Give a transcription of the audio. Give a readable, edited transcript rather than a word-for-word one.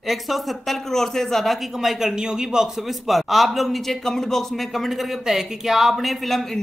170 करोड़ से ज्यादा की कमाई करनी होगी बॉक्स ऑफिस पर। आप लोग नीचे कमेंट बॉक्स में कमेंट करके बताएं कि क्या आपने फिल्म।